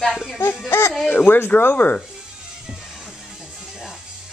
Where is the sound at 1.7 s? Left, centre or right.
Left.